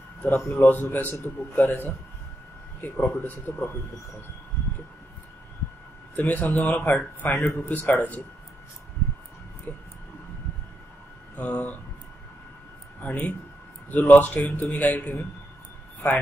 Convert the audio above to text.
तर आपला लॉस जो काय असेल तो बुक करायचा. ओके, प्रॉफिट असेल तर प्रॉफिट बुक करायचा. ओके, तर मी समजा मला ₹500 काढायचे. ओके, आणि जो लॉस ठेवीन तुम्ही काय ठेवीन?